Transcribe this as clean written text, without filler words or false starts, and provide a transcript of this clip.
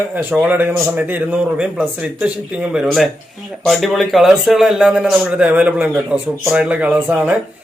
Shawl എടുക്കുന്ന സമയത്ത് 200 രൂപയും പ്ലസ് വിത്ത് ഷിപ്പിങ്ങും വരും അല്ലേ? അപ്പൊ അടിപൊളി കളേഴ്സുകളെല്ലാം തന്നെ നമ്മുടെ അടുത്ത് അവൈലബിൾ ഉണ്ട് കേട്ടോ. സൂപ്പർ ആയിട്ടുള്ള കളേഴ്സാണ്.